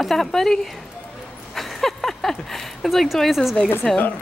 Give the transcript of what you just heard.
That buddy? It's like twice as big as him.